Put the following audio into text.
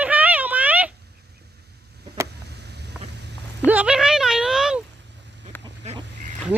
ให้เอาไหม เหลือไปให้หน่อยนึง